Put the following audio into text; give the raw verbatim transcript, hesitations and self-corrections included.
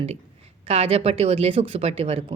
కాజా పట్టి వదిలేసి ఉక్సు పట్టి వరకు.